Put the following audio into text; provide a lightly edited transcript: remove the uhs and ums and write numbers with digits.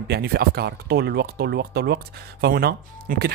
يعني في أفكارك طول الوقت طول الوقت طول الوقت. فهنا ممكن.